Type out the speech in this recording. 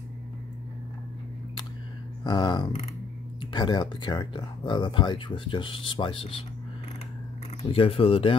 Pad out the character, the page with just spaces. We go further down.